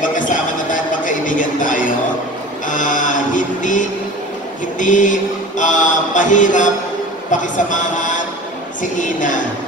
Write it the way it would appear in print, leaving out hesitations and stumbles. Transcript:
Magkasama na tayo, magkaibigan tayo. Hindi mahirap pakisamahan si Ina.